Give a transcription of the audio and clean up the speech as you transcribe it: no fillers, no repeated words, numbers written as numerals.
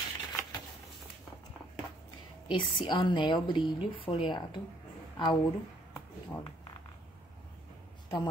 Esse anel brilho folheado a ouro, olha.